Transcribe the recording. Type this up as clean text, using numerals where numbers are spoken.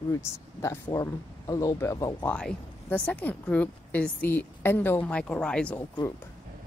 Roots that form a little bit of a Y. The second group is the endomycorrhizal group.